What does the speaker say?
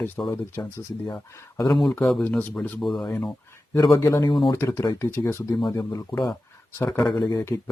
ತೊಗೊಳೋದಕ್ಕೆ chances ಇದೆಯಾ, ಅದರ ಮೂಲಕ ಬಿಸ್ನೆಸ್ ಬೆಳೆಸ್ಬೋದಾ ಏನು, ಇದರ ಬಗ್ಗೆ ಎಲ್ಲ ನೀವು ನೋಡ್ತಿರ್ತೀರ. ಇತ್ತೀಚೆಗೆ ಸುದ್ದಿ ಮಾಧ್ಯಮದಲ್ಲೂ ಕೂಡ ಸರ್ಕಾರಗಳಿಗೆ ಕಿಕ್.